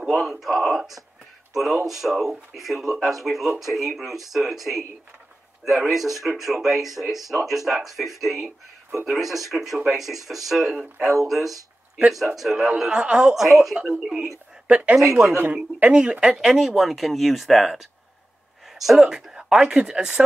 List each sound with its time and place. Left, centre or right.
0.1 s speech: centre
12.9 s a woman's voice: centre
13.3 s speech: centre
14.7 s speech: right
15.0 s speech: centre
15.2 s speech: right
16.0 s speech: centre